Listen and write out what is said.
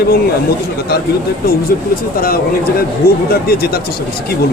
এবং মোদী সরকার তার বিরুদ্ধে একটা অভিযোগ তুলেছে, তারা অনেক জায়গায় ভুয়ো ভোটার দিয়ে জেতার চেষ্টা করছে, কি বলবেন?